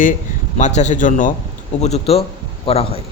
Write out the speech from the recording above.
মাছ চাষের জন্য উপযুক্ত করা হয়।